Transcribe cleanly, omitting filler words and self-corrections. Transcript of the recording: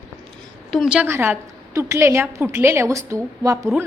तुमच्या घरात तुटलेल्या फुटलेल्या वस्तू वापरू.